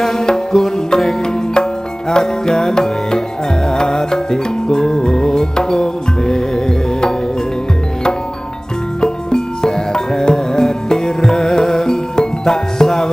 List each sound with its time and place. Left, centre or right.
0.0 s music: centre
9.0 s music: left